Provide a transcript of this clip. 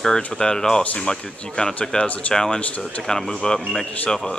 Discouraged with that at all. It seemed like you kind of took that as a challenge to kind of move up and make yourself a